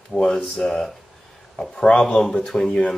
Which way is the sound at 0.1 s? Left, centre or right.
Centre.